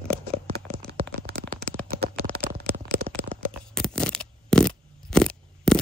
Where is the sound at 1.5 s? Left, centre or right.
Centre.